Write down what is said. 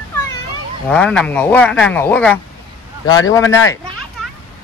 Đó, nó nằm ngủ á, nó đang ngủ á con. Rồi đi qua bên đây.